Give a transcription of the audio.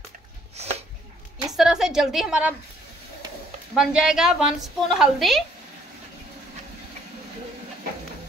इस तरह से जल्दी हमारा बन जाएगा। 1 स्पून हल्दी।